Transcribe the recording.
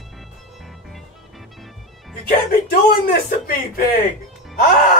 You can't be doing this to me, Pig! Ah!